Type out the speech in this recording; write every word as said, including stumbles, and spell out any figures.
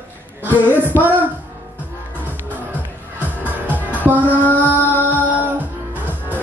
Que es para... Para...